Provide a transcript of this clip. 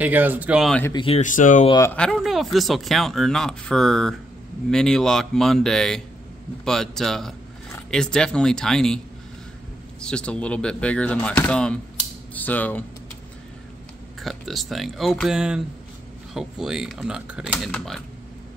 Hey guys, what's going on? Hippie here. So I don't know if this will count or not for Minilock Monday, but it's definitely tiny. It's just a little bit bigger than my thumb. So cut this thing open. Hopefully I'm not cutting into my